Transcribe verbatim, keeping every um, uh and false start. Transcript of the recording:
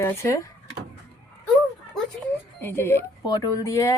আছে এই যে পটল দিয়ে।